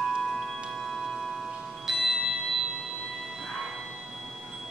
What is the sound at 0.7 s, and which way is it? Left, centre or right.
Tubular bells, centre.